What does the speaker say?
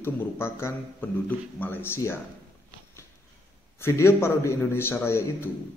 Itu merupakan penduduk Malaysia. Video parodi Indonesia Raya itu